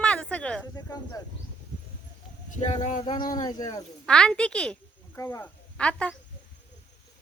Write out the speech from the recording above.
माझं सगळं. त्याचं काम झालं. शियाला दाना आणायचं अजून. आणते की. कवा? आता.